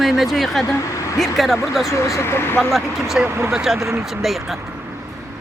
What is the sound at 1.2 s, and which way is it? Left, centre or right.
Speech, centre.